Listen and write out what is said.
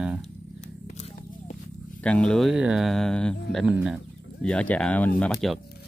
Căng lưới để mình dở chạ mình bắt chuột.